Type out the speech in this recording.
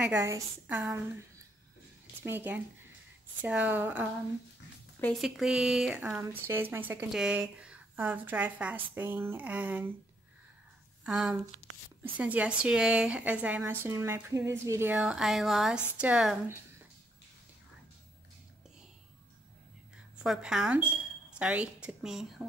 Hi guys, it's me again. So basically, today is my second day of dry fasting, and since yesterday, as I mentioned in my previous video, I lost 4 pounds. Sorry, took me a